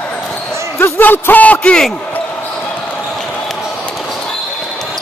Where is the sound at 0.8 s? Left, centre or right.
Left.